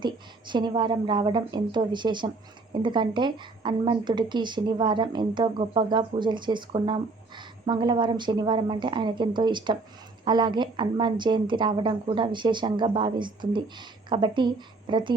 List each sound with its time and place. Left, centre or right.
0.0 s speech: centre